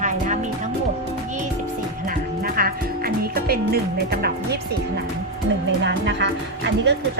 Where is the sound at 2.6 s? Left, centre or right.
Right.